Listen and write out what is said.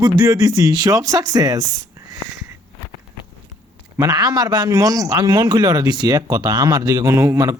বুদ্ধিও দিছি, সব সাকসেস। মানে আমার বা আমি মন খুলে ওরা দিছি, এক কথা। আমার দিকে কোনো মানে।